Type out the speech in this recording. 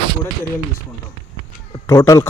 కూడా చర్యలు తీసుకుంటాం. టోటల్.